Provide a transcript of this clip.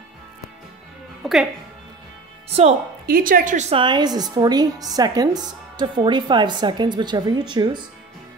Okay, so each exercise is 40 seconds to 45 seconds, whichever you choose.